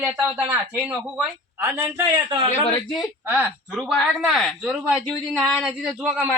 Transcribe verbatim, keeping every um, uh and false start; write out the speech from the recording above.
લેતા આવતા ના હાથે નોખું કોઈ. આ નંતા યાર તમે. અરે ભરતજી, હા. સુરુભા આયા કે ના? જોરુભા હજી સુધી ના આયા નથી તો જો કે.